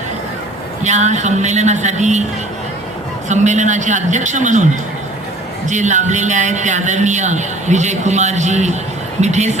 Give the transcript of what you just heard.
या संमेलनासाठी संमेलनाचे अध्यक्ष म्हणून जे लाभलेले आहेत ते आदरणीय विजयकुमारजी मिठे.